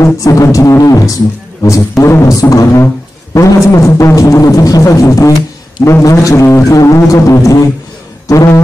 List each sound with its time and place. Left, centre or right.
0.0 s music: left
2.5 s speech: left
3.3 s music: left